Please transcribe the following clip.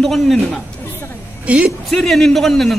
Dɔgɔnin ne nana. Ee, seri ni n dɔgɔnin ne nana.